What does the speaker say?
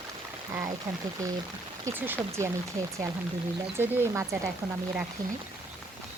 এখান থেকে কিছু সবজি আমি খেয়েছি আলহামদুলিল্লাহ। যদিও এই মাচাটা এখন আমি রাখিনি।